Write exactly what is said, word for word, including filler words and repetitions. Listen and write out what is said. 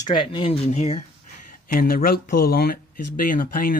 Stratton engine here, and the rope pull on it is being a pain.